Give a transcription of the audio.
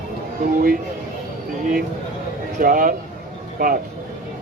2, 3, 4, 5।